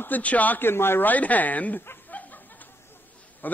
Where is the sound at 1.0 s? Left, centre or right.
Left.